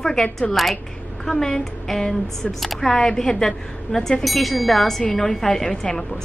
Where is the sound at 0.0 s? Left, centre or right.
Centre.